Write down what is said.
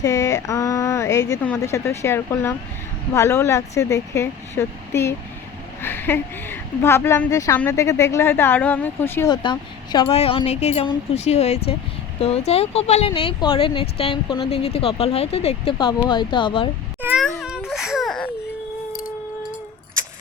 এই যে তোমাদের সাথেও শেয়ার করলাম, ভালোও লাগছে দেখে সত্যি। ভাবলাম যে সামনে থেকে দেখলে হয়তো আরও আমি খুশি হতাম, সবাই অনেকেই যেমন খুশি হয়েছে। তো যাই হোক, কপালে নেই, পরে নেক্সট টাইম কোনো দিন যদি কপাল হয় তো দেখতে পাবো হয়তো আবার।